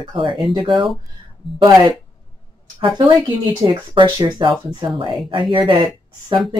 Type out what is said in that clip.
Color indigo, but I feel like you need to express yourself in some way. I hear that something.